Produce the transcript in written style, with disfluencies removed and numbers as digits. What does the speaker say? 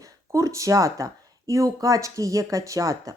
Курчата, і у качки є качата.